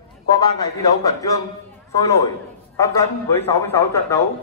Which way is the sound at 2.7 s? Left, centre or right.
Centre.